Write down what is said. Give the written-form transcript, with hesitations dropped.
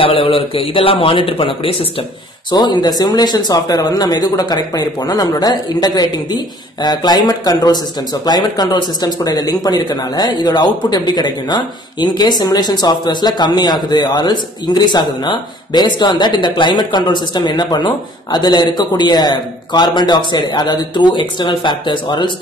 Level எவ்வளவு இருக்கு, இதெல்லாம் மானிட்டர் பண்ணக்கூடிய சிஸ்டம். ஸோ இந்த சிமுலேஷன் சாஃப்ட்வேர் வந்து நம்ம எது கூட கனெக்ட் பண்ணிருப்போம்னா நம்மளோட integrating the climate control system. So climate control systems கூட இதை லிங்க் பண்ணிருக்கனால இதோட அவுட்புட் எப்படி கிடைக்கும்னா, in case simulation சாஃப்ட்வேர்ஸ்ல கம்மி ஆகுது ஆர்எல்ஸ் இன்க்ரீஸ் ஆகுதுன்னா based on that இந்த climate control system என்ன பண்ணும், அதுல இருக்கக்கூடிய கார்பன் டை ஆக்சைடு, அதாவது through external factors or else.